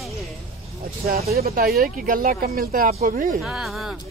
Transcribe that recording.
अच्छा, तो ये बताइए कि गल्ला कम मिलता है आपको भी? हाँ।